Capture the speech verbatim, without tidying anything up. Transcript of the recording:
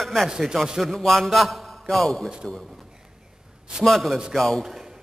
Message, I shouldn't wonder. Gold, Mister Wilton. Smuggler's gold.